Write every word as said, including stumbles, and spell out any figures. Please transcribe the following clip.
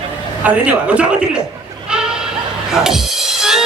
अरे देवा, जाऊ तिकडे. हा.